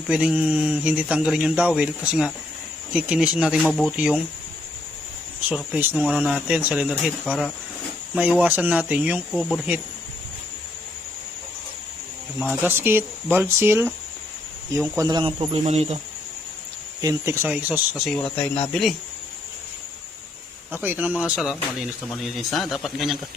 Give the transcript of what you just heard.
Pwedeng hindi tanggalin yung dowel kasi nga kikinisin natin mabuti yung surface ng ano natin, cylinder head, para maiwasan natin yung overheat. Yung mga gasket, valve seal, yung kuwan na lang ang problema nito. Intake sa exhaust kasi wala tayong nabili. Okay, ito na mga sir, oh. Malinis na malinis na. Dapat ganyan.